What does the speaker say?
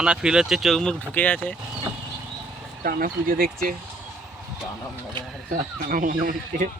টানা ফিল হচ্ছে, চোখ মুখ ঢুকে গেছে। টানা পুজো দেখছে।